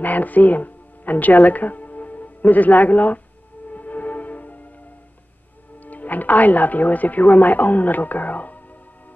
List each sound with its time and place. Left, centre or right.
0.0 s speech: left
3.6 s music: left
5.8 s speech: left